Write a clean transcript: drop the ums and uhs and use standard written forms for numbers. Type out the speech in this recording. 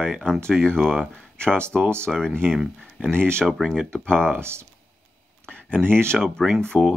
Unto Yahuah, trust also in him, and he shall bring it to pass. And he shall bring forth